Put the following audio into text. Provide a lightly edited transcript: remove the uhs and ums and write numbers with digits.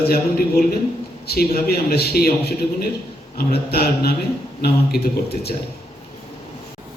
যেমনটি বলবেন সেইভাবে আমরা সেই অংশটুকুনের আমরা তার নামে নামাঙ্কিত করতে চাই।